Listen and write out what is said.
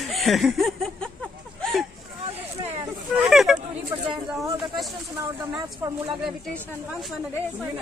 All the friends, I'm here to represent all the questions about the maths formula, gravitation, once one day.